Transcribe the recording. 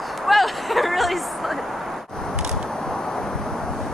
Whoa, it really slid.